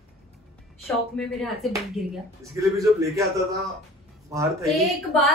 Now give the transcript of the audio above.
शौक में मेरे हाथ से बुक गिर गया। इसके लिए भी जब लेके आता था बाहर थैली। एक बार।